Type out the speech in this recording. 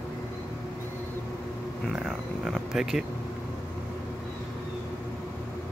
Now I'm gonna pick it.